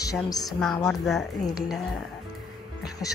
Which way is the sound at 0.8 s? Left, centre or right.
Centre.